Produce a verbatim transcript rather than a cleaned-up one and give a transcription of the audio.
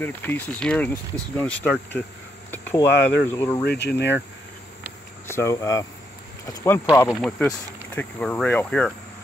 Bit of pieces here, and this, this is gonna start to, to pull out of there. There's a little ridge in there. So uh, that's one problem with this particular rail here.